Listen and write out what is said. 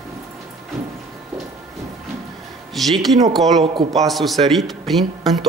Jichi nocolo cu pasul sărit prin.